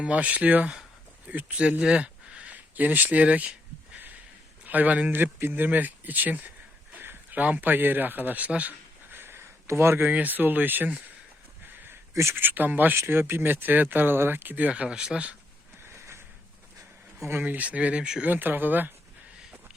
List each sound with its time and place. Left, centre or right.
0.0 s speech: right
4.6 s speech: right
9.0 s a sound: right
9.6 s speech: right
10.1 s speech: right
12.3 s speech: right
13.1 s speech: right
13.5 s speech: right
14.7 s speech: centre
15.8 s a sound: right
17.4 s speech: right
18.3 s speech: right